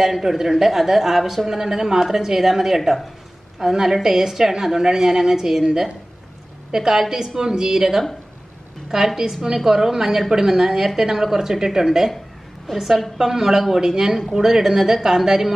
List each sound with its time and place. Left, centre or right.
0.0 s a woman's voice: centre
6.7 s a woman's voice: centre
12.7 s a woman's voice: centre
13.2 s a woman's voice: centre